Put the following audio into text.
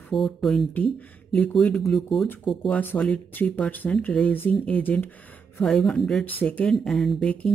420, liquid glucose, cocoa solid 3%, raising agent 500 second and baking.